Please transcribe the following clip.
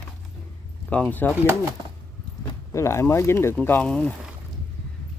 Con sớm dính nè. Với lại mới dính được con nữa nè.